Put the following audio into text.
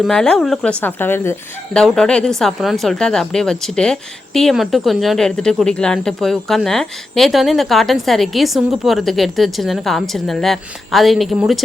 மேலே உள்ளுக்குள்ளே சாஃப்டாகவே இருந்தது. டவுட்டோட எதுக்கு சாப்பிட்றோன்னு சொல்லிட்டு அதை அப்படியே வச்சுட்டு டீயை மட்டும் கொஞ்சோண்டு எடுத்துகிட்டு குடிக்கலான்ட்டு போய் உட்காந்தேன். நேற்று வந்து இந்த காட்டன் சாரீக்கு சுங்கு போடுறதுக்கு எடுத்து வச்சுருந்தேன்னு காமிச்சிருந்தேன்ல, அதை இன்றைக்கி முடிச்சு.